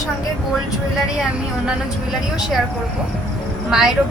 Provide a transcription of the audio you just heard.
সঙ্গে gold jewellery আমি অন্যান্য জুয়েলারিও শেয়ার করব। মায়েরও।